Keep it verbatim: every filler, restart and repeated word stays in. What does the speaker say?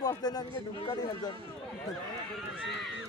बस्दैनन् कि ढुक्कले खेल्छन्।